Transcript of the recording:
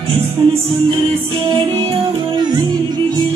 सुंदर साड़ी।